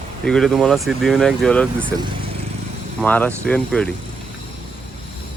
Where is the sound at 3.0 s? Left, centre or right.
Centre.